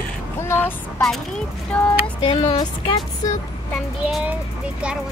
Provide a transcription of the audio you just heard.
Unos palitos, tenemos catsup, también bicarbonato.